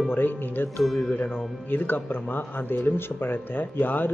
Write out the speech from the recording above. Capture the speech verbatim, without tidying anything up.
முறை நீங்கள் தூவி விடணும். இதுக்கப்புறமா அந்த எலுமிச்சை பழத்தை யார்